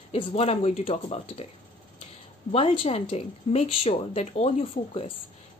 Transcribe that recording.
Is what I'm going to talk about today. While chanting, make sure that all your focus